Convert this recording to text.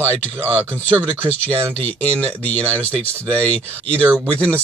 To conservative Christianity in the United States today, either within the